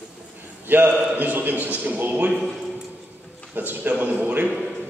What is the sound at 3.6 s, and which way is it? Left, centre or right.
Speech, right.